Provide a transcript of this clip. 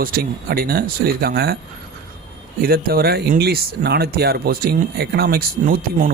Posting அப்படின்னு சொல்லியிருக்காங்க. இதை தவிர English 406 posting, economics 103.